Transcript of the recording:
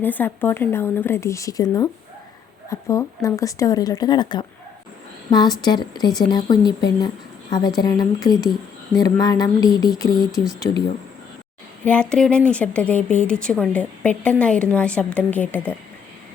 Support ഉണ്ടാവുമെന്ന് പ്രതീക്ഷിക്കുന്നു. അപ്പോൾ നമുക്ക് സ്റ്റോറിയിലോട്ട് കടക്കാം. മാസ്റ്റർ, രചന കുഞ്ഞിപ്പെണ്ണ്, അവതരണം കൃതി, നിർമ്മാണം DD creative studio. രാത്രിയുടെ നിശബ്ദതയെ ഭേദിച്ചുകൊണ്ട് പെട്ടെന്നായിരുന്നു ആ ശബ്ദം കേട്ടത്.